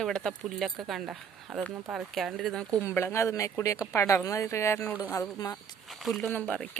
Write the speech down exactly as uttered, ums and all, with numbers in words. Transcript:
ഇവിടുത്തെ പുല്ലൊക്കെ കണ്ട, അതൊന്നും പറിക്കാണ്ടിരുന്ന കുമ്പളങ്ങ അതുമേ കൂടിയൊക്കെ പടർന്ന കാരണോട് അത് പുല്ലൊന്നും പറിക്ക.